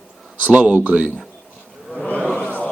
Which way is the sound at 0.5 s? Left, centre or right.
Right.